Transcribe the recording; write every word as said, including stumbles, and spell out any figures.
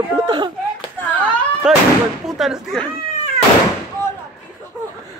Puta. Ay, hijo de puta, nos tiraron.